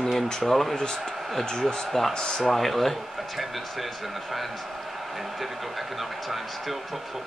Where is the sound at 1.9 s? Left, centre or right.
Centre.